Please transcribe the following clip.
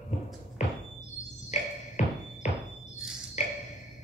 (no speech)